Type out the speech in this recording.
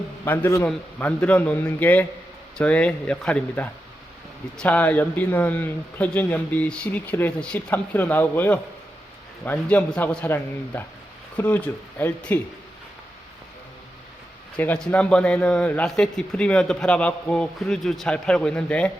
만들어 놓는 게 저의 역할입니다. 이 차 연비는 표준 연비 12km에서 13km 나오고요. 완전 무사고 차량입니다. 크루즈 LT. 제가 지난번에는 라세티 프리미어도 팔아봤고 크루즈 잘 팔고 있는데.